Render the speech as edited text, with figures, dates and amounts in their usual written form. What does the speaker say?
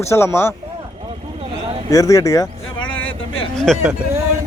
குடிச்சலாமா? எருதுகட்டுங்க.